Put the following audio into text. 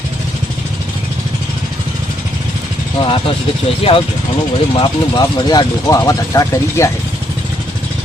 તો આ તો શીખે ચોસી આવ આનું વળી માપ ને માપ વળી આ ડોહો આવા ધંધા કરી ગયા છે.